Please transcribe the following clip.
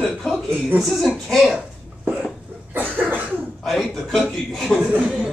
A cookie. This isn't camp. I ate the cookie.